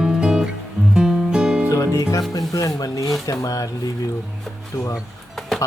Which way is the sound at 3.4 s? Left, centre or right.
Left.